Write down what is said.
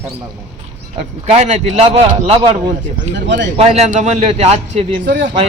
काय नाही, ती लबाड बोलते. पहिल्यांदा म्हणले होते आजचे दिन.